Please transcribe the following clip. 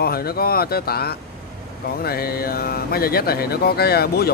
Thì nó có trái tạ, còn cái này thì máy Z này thì nó có cái búa.